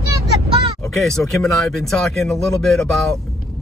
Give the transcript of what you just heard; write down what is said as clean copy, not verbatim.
Okay, so Kim and I have been talking a little bit about